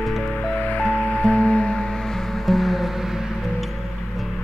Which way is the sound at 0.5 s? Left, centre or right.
Left.